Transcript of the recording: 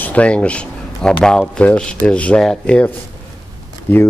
Things about this is that if you